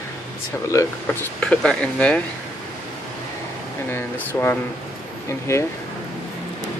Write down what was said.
Let's have a look. I'll just put that in there, and then this one in here.